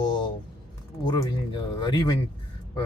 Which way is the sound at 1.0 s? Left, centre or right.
Centre.